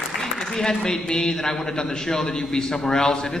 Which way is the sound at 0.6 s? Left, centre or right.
Centre.